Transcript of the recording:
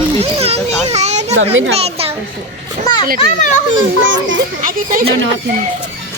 No, no.